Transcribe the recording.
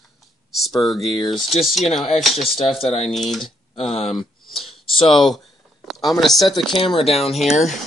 Spur gears, just, you know, extra stuff that I need. So I'm going to set the camera down here.